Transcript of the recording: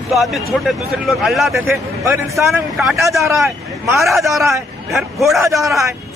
तो आदमी छोटे दूसरे लोग अल्लाह थे, मगर इंसान को काटा जा रहा है, मारा जा रहा है, घर फोड़ा जा रहा है।